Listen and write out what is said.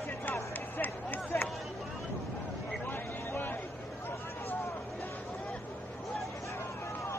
Set.